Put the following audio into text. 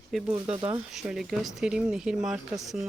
Ve burada da şöyle göstereyim. Nehir markasının.